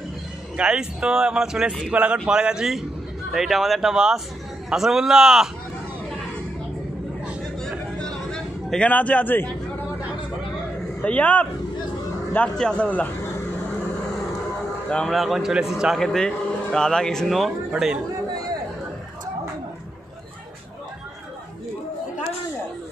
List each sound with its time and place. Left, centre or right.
0.6 s a man's voice: centre
8.0 s a sound: centre
11.0 s speech: centre
12.5 s a man's voice: centre
14.9 s a man's voice: centre
16.0 s a man's voice: centre